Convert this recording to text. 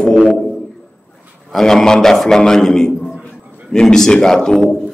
Fo an ka mandat filanan ɲini min bɛ se k'a to.